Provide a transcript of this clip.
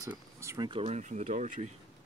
Sprinkle around from the Dollar Tree.